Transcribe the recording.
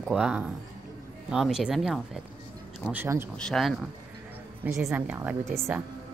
Quoi? Non, mais je les aime bien en fait. Je ronchonne, je ronchonne. Mais je les aime bien. On va goûter ça.